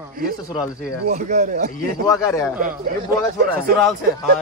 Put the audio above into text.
ये ससुराल से है। बुआ का है। ये बुआ का है। ये बुआ का छोरा है। ससुराल से। हाँ।